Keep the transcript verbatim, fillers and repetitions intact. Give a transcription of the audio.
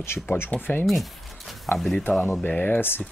Pode confiar em mim. Habilita lá no O B S.